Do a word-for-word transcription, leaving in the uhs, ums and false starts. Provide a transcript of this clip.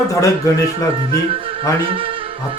धडक गणेशला दिली आणि.